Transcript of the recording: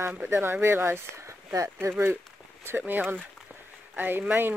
But then I realised that the route took me on a main